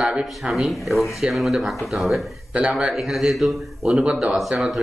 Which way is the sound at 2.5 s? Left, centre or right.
Centre.